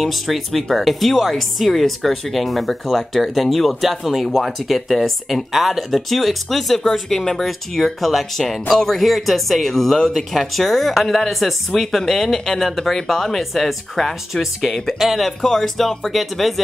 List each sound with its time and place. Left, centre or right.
0.0 s speech: centre